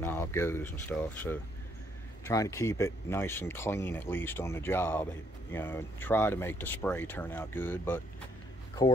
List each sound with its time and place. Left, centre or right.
0.0 s speech: centre